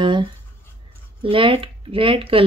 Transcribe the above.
Red color.